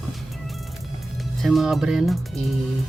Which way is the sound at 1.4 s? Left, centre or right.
Centre.